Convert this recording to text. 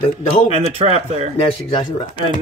The whole and the trap there. That's exactly right.